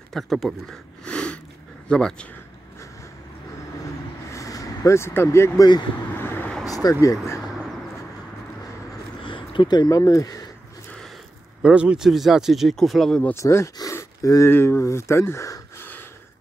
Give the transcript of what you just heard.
Tak to powiem. Zobaczcie. To jest tam biegły, tak biegły. Tutaj mamy rozwój cywilizacji, czyli kuflowy mocny. Ten.